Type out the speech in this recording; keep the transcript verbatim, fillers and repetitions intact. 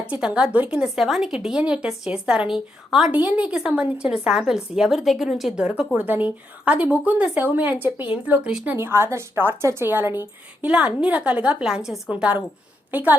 ఖచ్చితంగా దొరికిన శవానికి డిఎన్ఏ టెస్ట్ చేస్తారని, ఆ డిఎన్ఏకి సంబంధించిన శాంపిల్స్ ఎవరి దగ్గర నుంచి దొరకకూడదని, అది ముకుంద శవమే అని చెప్పి ఇంట్లో కృష్ణని ఆదర్శ్ టార్చర్ చేయాలని, ఇలా అన్ని రకాలుగా ప్లాన్ చేసుకుంటారు. ఇక.